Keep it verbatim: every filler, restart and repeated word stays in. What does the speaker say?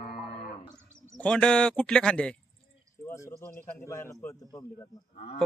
खोंड कुठले खांदे आहे? ते वासरू दोन्ही खांदी बाहेर पळतं पब्लिकात.